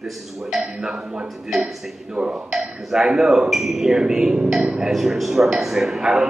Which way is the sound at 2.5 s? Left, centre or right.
Centre.